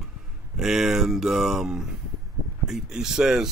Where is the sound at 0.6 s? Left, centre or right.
Centre.